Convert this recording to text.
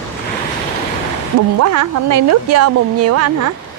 Bùn quá hả? Hôm nay nước dơ bùn nhiều quá anh hả?